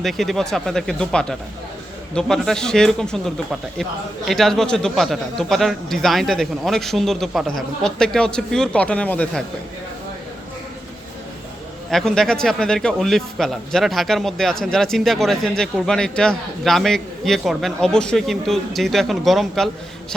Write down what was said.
দেখিয়ে দিব হচ্ছে আপনাদেরকে দোপাট্টাটা। দোপাট্টাটা সেরকম সুন্দর দোপাট্টা। এটা আসবে হচ্ছে দোপাট্টাটা। দোপাট্টার ডিজাইনটা দেখুন, অনেক সুন্দর দোপাট্টা থাকবে। প্রত্যেকটা হচ্ছে পিওর কটনের মধ্যে থাকবে। এখন দেখাচ্ছি আপনাদেরকে অলিভ কালার। যারা ঢাকার মধ্যে আছেন, যারা চিন্তা করেছেন যে কোরবানিটা গ্রামে গিয়ে করবেন, অবশ্যই কিন্তু যেহেতু এখন গরমকাল,